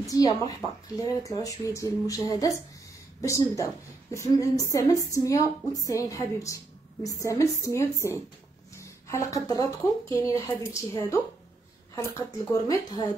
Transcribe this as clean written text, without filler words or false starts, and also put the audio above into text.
ديا مرحبا، خلي غير يطلعوا شوية ديال المشاهدات باش نبداو. المستعمل 690 حبيبتي، المستعمل 690. حلقة دراتكم كاينين حبيبتي هادو حلقات ال gourmette.